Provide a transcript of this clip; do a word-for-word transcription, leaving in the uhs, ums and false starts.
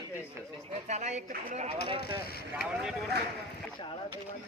चला एक तर.